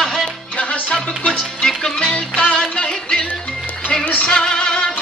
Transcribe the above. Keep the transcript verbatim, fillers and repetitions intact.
है यहाँ सब कुछ एक मिलता नहीं दिल इंसान।